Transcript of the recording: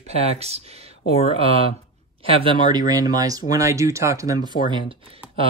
packs or have them already randomized when I do talk to them beforehand.